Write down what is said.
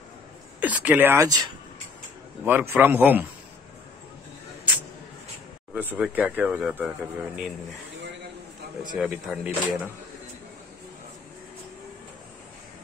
इसके लिए आज work from home. सुबह सुबह क्या क्या हो जाता है कभी कभी नींद में। वैसे अभी ठंडी भी है ना।